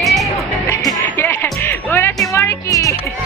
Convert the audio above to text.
Yeah. Una si Marky.